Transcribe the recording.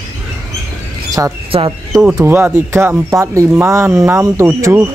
1, 2, 3, 4, 5, 6, 7.